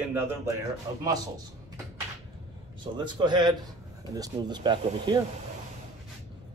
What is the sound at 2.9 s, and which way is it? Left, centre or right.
Speech, centre.